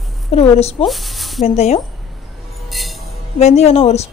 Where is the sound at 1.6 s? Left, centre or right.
Left.